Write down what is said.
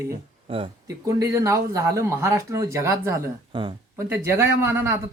तिकोंडीचं नाव झालं महाराष्ट्र जगात झालं, पण त्या जगाच्या मानानं आता.